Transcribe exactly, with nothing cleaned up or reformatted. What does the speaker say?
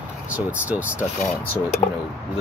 So it's still stuck on. So it, you know,